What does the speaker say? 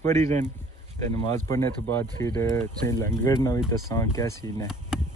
پڑھی رہے۔ تے نماز پڑھنے تو بعد پھر تساں لنگر نا وی دساں کیا سین ہے۔